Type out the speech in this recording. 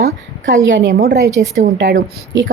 కళ్యాణ్ ఏమో డ్రైవ్ చేస్తూ ఉంటాడు. ఇక.